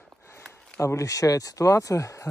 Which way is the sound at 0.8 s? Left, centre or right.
Left.